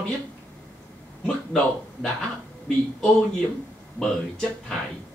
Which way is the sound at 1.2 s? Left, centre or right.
Centre.